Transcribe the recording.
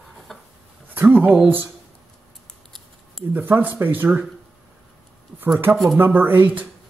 Through holes in the front spacer for a couple of number 8